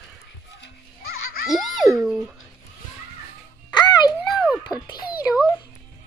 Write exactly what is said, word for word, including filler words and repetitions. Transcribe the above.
Ew. I know, potato.